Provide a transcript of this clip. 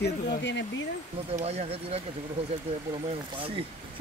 ¿No tienes vida? No te vayas a retirar, que el Seguro Social te dé por lo menos para algo.